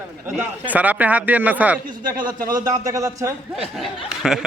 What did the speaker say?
Sir, আপনি হাত দিয়েন না স্যার। কিছু দেখা যাচ্ছে না, ওদের দাঁত দেখা যাচ্ছে।